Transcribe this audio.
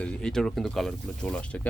এইটারও কিন্তু কালারগুলো চলে আসছে।